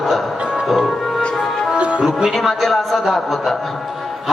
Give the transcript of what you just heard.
होता. हो. रुक्मिणी मातेला असा धाक होता.